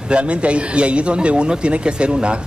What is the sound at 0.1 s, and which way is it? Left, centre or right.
Speech, right.